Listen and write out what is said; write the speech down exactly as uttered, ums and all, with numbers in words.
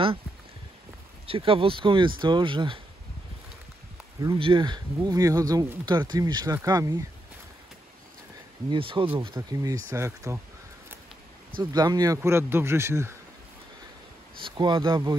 Ciekawostką jest to, że ludzie głównie chodzą utartymi szlakami, nie schodzą w takie miejsca jak to, co dla mnie akurat dobrze się składa, bo